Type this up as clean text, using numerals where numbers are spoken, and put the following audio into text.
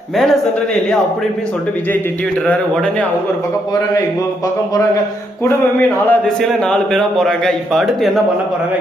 மேனஸ்ன்றதே இல்லையா அப்படி இப்படின்னு சொல்லிட்டு விஜய் திட்டி விட்டுறாரு. உடனே அவங்க ஒரு பக்கம் போறாங்க, இவங்க ஒரு பக்கம் போறாங்க, குடும்பமே நாலா திசையில 4 பேரா போறாங்க. இப்ப அடுத்து என்ன பண்ண போறாங்க?